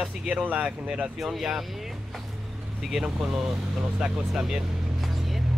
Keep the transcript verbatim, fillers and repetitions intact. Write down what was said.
Siguieron la generación, ya siguieron con los, con los tacos también. También.